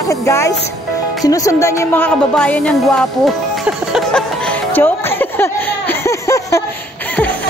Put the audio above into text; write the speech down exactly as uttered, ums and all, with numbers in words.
Bakit, guys? Sinusundan niya yung mga kababayan niyang gwapo. Joke.